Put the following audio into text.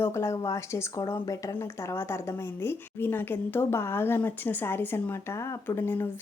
ఒకలాగా వాష్ చేసుకోవడం బెటర్ అని నాకు తర్వాత అర్థమైంది. ఇవి నాకు ఎంతో బాగా నచ్చిన శారీస్ అనమాట. అప్పుడు నేను.